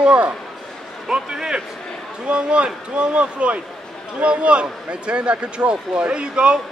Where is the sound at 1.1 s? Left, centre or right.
Centre.